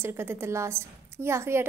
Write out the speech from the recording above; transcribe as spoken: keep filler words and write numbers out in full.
करते थे लास्ट। ये आखिरी।